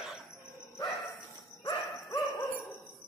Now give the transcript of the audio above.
(no speech)